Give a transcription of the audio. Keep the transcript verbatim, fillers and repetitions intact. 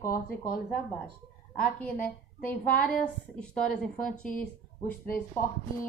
Corte e coles abaixo. Aqui, né, tem várias histórias infantis, os Três Porquinhos.